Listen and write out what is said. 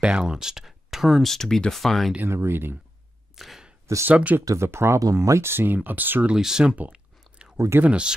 Balanced, terms to be defined in the reading. The subject of the problem might seem absurdly simple. We're given a